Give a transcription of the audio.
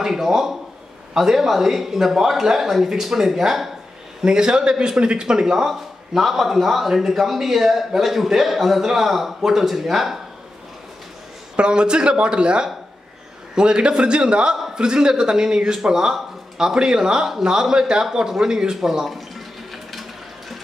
மாட்டிக்கிட்டோம். அதே மாதிரி இந்த பாட்டிலை நான் இங்கே ஃபிக்ஸ் பண்ணியிருக்கேன். நீங்கள் Cello tape use பண்ணி ஃபிக்ஸ் பண்ணிக்கலாம். நான் பார்த்தீங்கன்னா ரெண்டு கம்பியை விலக்கி விட்டு அந்த இடத்துல நான் போட்டு வச்சுருக்கேன். இப்போ நம்ம வச்சுருக்கிற பாட்டிலில் உங்கள்கிட்ட ஃப்ரிட்ஜ் இருந்தால் ஃப்ரிட்ஜிலேருந்து எடுத்த தண்ணியை நீங்கள் யூஸ் பண்ணலாம். அப்படி இல்லைன்னா normal tap water கூட நீங்கள் யூஸ் பண்ணலாம்.